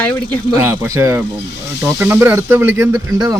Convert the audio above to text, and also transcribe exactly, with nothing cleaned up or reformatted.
ചായ കുടിക്കാൻ പോയി. ആ, പക്ഷേ ടോക്കൺ നമ്പർ അടുത്ത് വിളിക്കുന്നുണ്ട്.